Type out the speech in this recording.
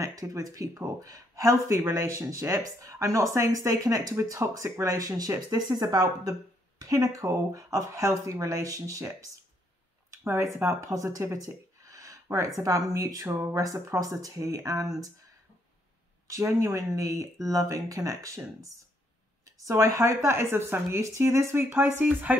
Connected with people, healthy relationships. I'm not saying stay connected with toxic relationships. This is about the pinnacle of healthy relationships, where it's about positivity, where it's about mutual reciprocity and genuinely loving connections. So I hope that is of some use to you this week, Pisces. Hope